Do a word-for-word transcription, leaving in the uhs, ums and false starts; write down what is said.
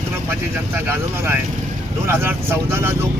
माझी जनता गाजवणार आहे. दोन हजार चौदाला जो.